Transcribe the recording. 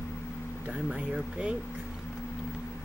Dye my hair pink.